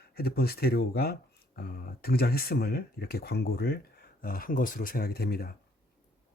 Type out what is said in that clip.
헤드폰 스테레오가 등장했음을 이렇게 광고를 한 것으로 생각이 됩니다.